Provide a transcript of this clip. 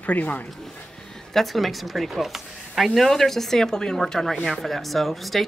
Pretty line. That's going to make some pretty quilts. I know there's a sample being worked on right now for that, so stay